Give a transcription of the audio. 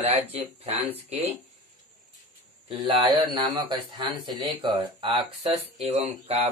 राज्य फ्रांस के लायर नामक स्थान से लेकर आक्सस एवं।